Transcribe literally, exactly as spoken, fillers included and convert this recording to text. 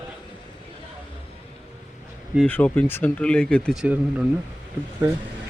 ഈ ഷോപ്പിംഗ് സെൻറ്ററിലേക്ക് എത്തിച്ചേർന്നിട്ടുണ്ട്. ഇവിടുത്തെ.